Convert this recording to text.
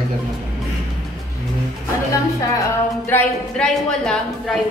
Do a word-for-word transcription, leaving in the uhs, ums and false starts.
Ano lang siya, um, dry, drywall lang, dry.